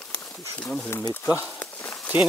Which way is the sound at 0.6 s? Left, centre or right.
Centre.